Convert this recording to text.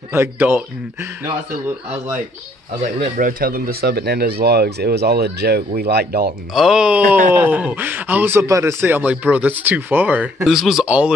Like Dalton. No, I said, I was like, lit, bro. Tell them to sub at Nando's Vlogs. It was all a joke. We like Dalton. Oh, I was about to say, I'm like, bro, that's too far. This was all